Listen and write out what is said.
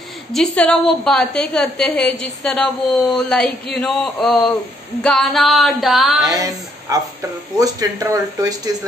जिस तरह वो बातें करते हैं, जिस तरह वो like you know गाना, dance. And after post interval twist is.